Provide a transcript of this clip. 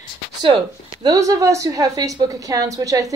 So, those of us who have Facebook accounts, which I think